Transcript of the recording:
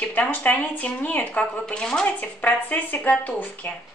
Потому что они темнеют, как вы понимаете, в процессе готовки.